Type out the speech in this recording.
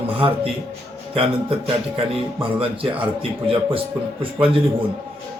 महाआरती, त्यानंतर त्या ठिकाणी महाराजांची आरती, पूजा, पुष्पांजली होऊन.